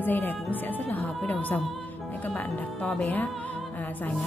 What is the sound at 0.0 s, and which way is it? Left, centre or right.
A woman's voice, left.